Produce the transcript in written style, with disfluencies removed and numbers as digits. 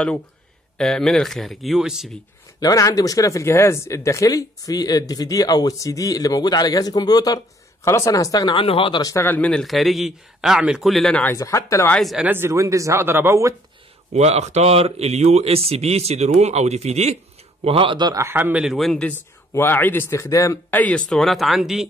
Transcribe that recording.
من الخارج USB. لو أنا عندي مشكلة في الجهاز الداخلي في ال DVD أو السي دي اللي موجود على جهاز الكمبيوتر، خلاص أنا هستغنى عنه، هقدر اشتغل من الخارجي، اعمل كل اللي أنا عايزه. حتى لو عايز انزل Windows هقدر ا boot واختار ال USB CD-ROM أو DVD، وهقدر احمل ال Windows وأعيد استخدام اي اسطوانات عندي.